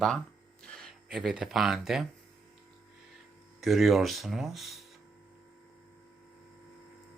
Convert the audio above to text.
Evet efendim. Görüyorsunuz.